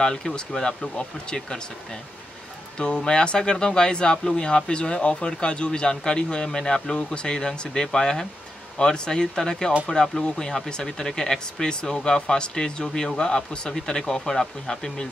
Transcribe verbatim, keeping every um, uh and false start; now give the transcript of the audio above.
डाल के उसके बाद आप लोग ऑफ़र चेक कर सकते हैं। तो मैं आशा करता हूँ गाइज़ आप लोग यहाँ पे जो है ऑफ़र का जो भी जानकारी हो है मैंने आप लोगों को सही ढंग से दे पाया है और सही तरह के ऑफ़र आप लोगों को यहाँ पे सभी तरह के एक्सप्रेस होगा, फास्टेस्ट जो भी होगा, आपको सभी तरह का ऑफ़र आपको यहाँ पे मिल।